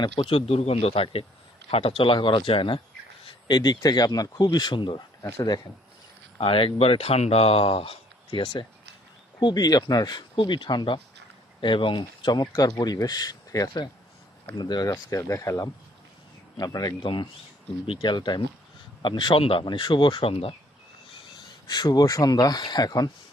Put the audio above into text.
প্রচুর দুর্গন্ধ থাকে, হাঁটা চলা করা যায় না। এই দিক থেকে আপনার খুবই সুন্দর, ঠিক আছে, দেখেন। আর একবারে ঠান্ডা, ঠিক আছে, খুবই আপনার খুবই ঠান্ডা এবং চমৎকার পরিবেশ, ঠিক আছে। আপনাদের আজকে দেখালাম আপনার একদম বিকেল টাইম, আপনি সন্ধ্যা, মানে শুভ সন্ধ্যা, শুভ সন্ধ্যা এখন।